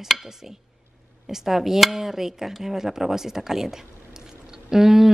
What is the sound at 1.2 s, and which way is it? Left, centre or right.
Speech, centre.